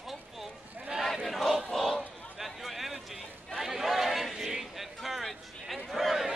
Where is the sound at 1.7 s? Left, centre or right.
Centre.